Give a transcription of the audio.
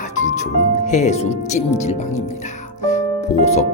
아주 좋은 해수 찜질방입니다. 보석.